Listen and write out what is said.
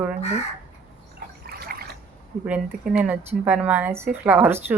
చూడండి. ఇప్పుడు ఎందుకు నేను వచ్చిన పని మానేసి ఫ్లవర్స్.